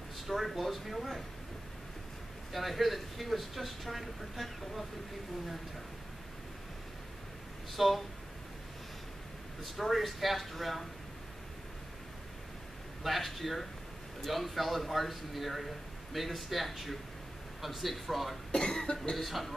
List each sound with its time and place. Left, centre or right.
0.3 s a man's voice: centre
2.5 s a man's voice: centre
7.7 s a man's voice: centre
9.6 s a man's voice: centre
13.0 s a man's voice: centre
18.5 s cough: left
19.1 s a man's voice: centre